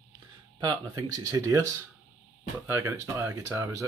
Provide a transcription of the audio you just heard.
Partner thinks it's hideous, but again, it's not our guitar, is it?